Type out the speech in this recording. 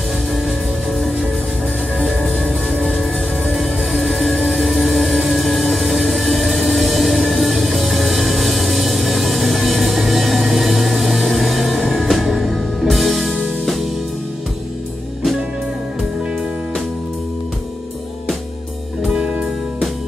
(no speech)